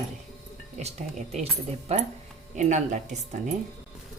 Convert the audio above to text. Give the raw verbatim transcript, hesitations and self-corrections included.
ಎಷ್ಟಾಗೈತೆ, ಇಷ್ಟು ದಪ್ಪ. ಇನ್ನೊಂದು ಲಟ್ಟಿಸ್ತಾನೆ.